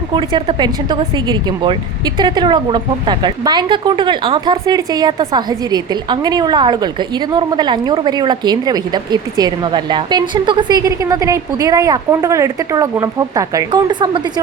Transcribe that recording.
കൂടിച്ചേർത്ത് pension തുക സ്വീകരിക്കുമ്പോൾ ഇത്തരത്തിലുള്ള ഗുണഭോക്താക്കൾ ബാങ്ക് അക്കൗണ്ടുകൾ ആധാർ സീഡ് ചെയ്യാത്ത സാഹചര്യത്തിൽ അങ്ങനെയുള്ള ആളുകൾക്ക് 200 മുതൽ 500 വരെയുള്ള കേന്ദ്രവിഹിതം എത്തിച്ചേരുന്നതല്ല. പെൻഷൻ തുക സ്വീകരിക്കുന്നതിനായി പുതിയതായി അക്കൗണ്ടുകൾ എടുത്തിട്ടുള്ള ഗുണഭോക്താക്കൾ അക്കൗണ്ട് സംബന്ധിച്ചുള്ള